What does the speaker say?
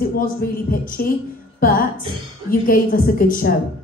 It was really pitchy, but you gave us a good show.